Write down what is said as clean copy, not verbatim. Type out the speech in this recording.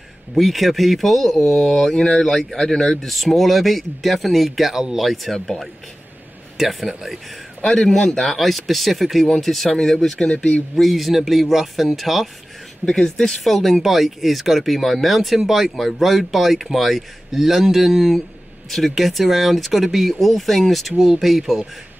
Weaker people, or, you know, like, I don't know, the smaller people, definitely get a lighter bike. Definitely. I didn't want that. I specifically wanted something that was going to be reasonably rough and tough, because this folding bike is got to be my mountain bike, my road bike, my London sort of get around. It's got to be all things to all people.